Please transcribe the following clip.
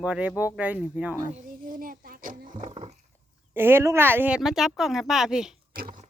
บ่ได้บกได้นี่พี่น้องเอ้ย บ่ได้ถือแนวตักนะ อย่าเฮ็ดลูกหลานอย่าเฮ็ดมาจับกล้องให้ป้าพี่